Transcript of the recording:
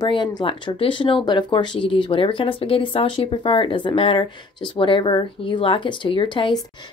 Brand, like traditional, but of course you could use whatever kind of spaghetti sauce you prefer. It doesn't matter. Just whatever you like, it's to your taste.